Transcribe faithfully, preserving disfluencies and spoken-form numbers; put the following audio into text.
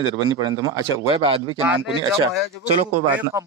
जरूरत नहीं पड़े तुम। अच्छा, वह बात भी के नाम को नहीं। अच्छा चलो कोई बात ना।